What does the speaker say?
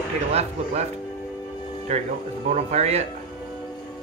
Take a left, look left. There you go. Is the boat on fire yet?